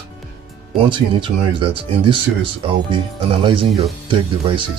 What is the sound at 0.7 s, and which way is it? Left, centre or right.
Speech, centre.